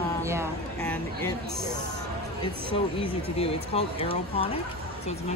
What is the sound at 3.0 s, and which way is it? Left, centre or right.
Speech, centre.